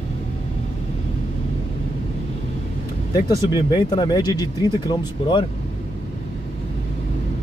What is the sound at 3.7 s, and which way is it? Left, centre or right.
Speech, centre.